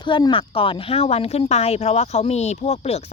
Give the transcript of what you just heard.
พื่อนหมักก่อน 5 วันขึ้นไป เพราะว่าเขามีพวกเปลือก